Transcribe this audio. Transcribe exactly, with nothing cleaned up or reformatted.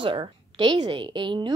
Daisy, a new.